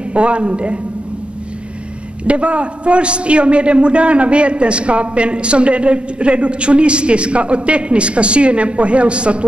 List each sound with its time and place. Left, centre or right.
0.1 s a man's voice: right
2.2 s a man's voice: right